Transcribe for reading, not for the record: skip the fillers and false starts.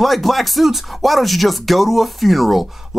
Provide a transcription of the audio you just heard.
Like black suits? Why don't you just go to a funeral?